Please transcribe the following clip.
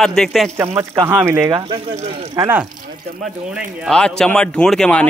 आज देखते हैं चम्मच कहाँ मिलेगा, है ना? चम्मच ढूंढेंगे आज, चम्मच ढूंढ के माने।